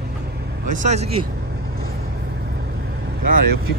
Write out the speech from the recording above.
Olha só isso aqui. Cara, eu fico